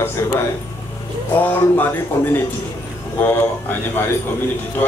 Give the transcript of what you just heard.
Sir bani. All Madi community. Ngo anyi Madi community.